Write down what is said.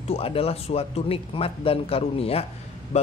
Itu adalah suatu nikmat dan karunia.